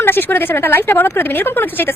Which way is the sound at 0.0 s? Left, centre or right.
Left.